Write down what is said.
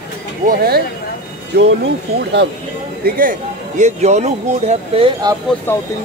वो है Jonu food hub, ठीक है। ये जोनू फूड हब पे आपको साउथ।